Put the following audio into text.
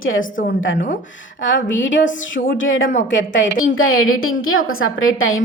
చేస్తూ ఉంటాను. Videos shoot చేయడం ఒక ఎత్తు అయితే, ఇంకా ఎడిటింగ్కి ఒక సపరేట్ టైం.